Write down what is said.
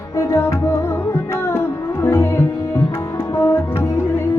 রব না হয়ে পথিক।